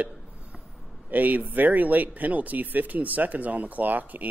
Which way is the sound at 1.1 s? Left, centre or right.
Right.